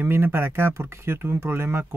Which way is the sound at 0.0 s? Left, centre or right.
Right.